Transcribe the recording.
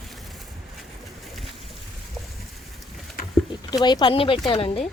ఇటువైపు అన్నీ పెట్టానండి.